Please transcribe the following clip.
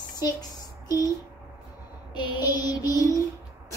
60, 80.